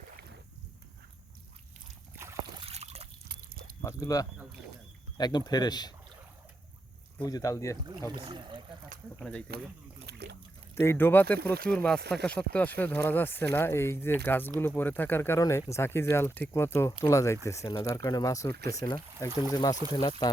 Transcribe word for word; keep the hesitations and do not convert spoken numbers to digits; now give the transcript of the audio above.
মাছগুলো একদম ফ্রেশ। ওই যে তাল দিয়ে ওখানে যাইতে হবে। তো এই ডোবাতে প্রচুর মাছ থাকা সত্ত্বেও আসলে ধরা যাচ্ছে না, এই যে গাছগুলো পড়ে থাকার কারণে ঝাঁকি জাল ঠিকমতো তোলা যাইতেছে না, যার কারণে মাছ উঠতেছে না। একদম যে মাছ উঠে না তা।